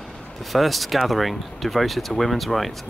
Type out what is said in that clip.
The first gathering devoted to women's rights.